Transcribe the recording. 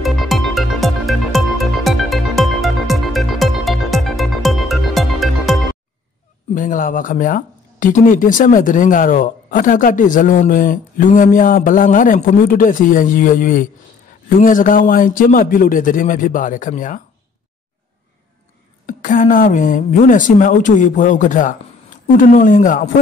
မင်္ဂလာပါခင်ဗျာ။ဒီကနေ့တင်ဆက်မဲ့သတင်းကတော့ အထာကတိဇလွန်တွင် လူငယ်များဗလာငါးတန်ဖွံ့ဖြိုးတိုးတက်စေရန်ရည်ရွယ်၍လူငယ်စကားဝိုင်းကျင်းပပြုလုပ်တဲ့သတင်းပဲဖြစ်ပါတယ်ခင်ဗျာ။အခမ်းအနားတွင်မြို့နယ်စီမံအုပ်ချုပ်ရေးအဖွဲ့ဥက္ကဋ္ဌဦးတနွန်လင်းကအဖွဲ့